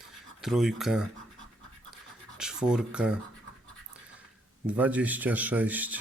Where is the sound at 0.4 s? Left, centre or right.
Centre.